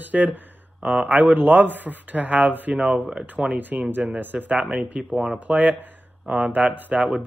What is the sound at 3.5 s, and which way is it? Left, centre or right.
Speech, right.